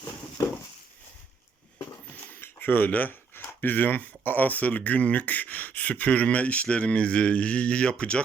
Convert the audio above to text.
Şöyle bizim asıl günlük süpürme işlerimizi yapacak.